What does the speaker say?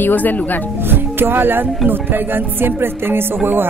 Del lugar. Que ojalá nos traigan, siempre estén esos juegos.